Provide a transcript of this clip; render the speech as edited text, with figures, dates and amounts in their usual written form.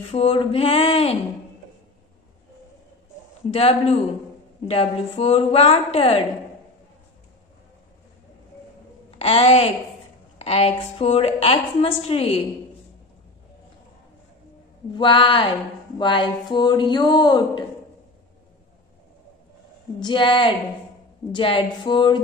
For van. W, W for water. X, X for Xmas tree. Y, Y for yacht. Z, Z for